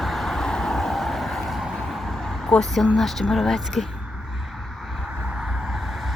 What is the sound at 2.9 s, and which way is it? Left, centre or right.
Speech, centre.